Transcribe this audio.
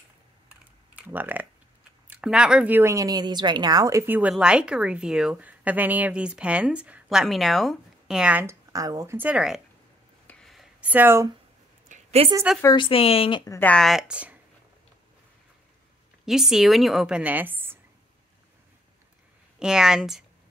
Love it. I'm not reviewing any of these right now. If you would like a review of any of these pens, let me know and I will consider it. So this is the first thing that you see when you open this. And